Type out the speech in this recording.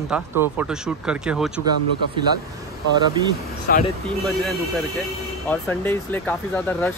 था तो फ़ोटोशूट करके हो चुका है हम लोग का फ़िलहाल। और अभी 3:30 बज रहे हैं दोपहर के, और संडे इसलिए काफ़ी ज़्यादा रश।